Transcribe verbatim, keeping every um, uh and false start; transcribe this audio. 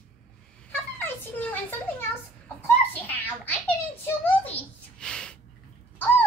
Haven't I seen you in something else? Of course you have. I've been in two movies. Oh,